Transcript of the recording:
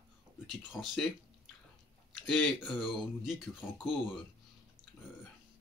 Le titre français. Et on nous dit que Franco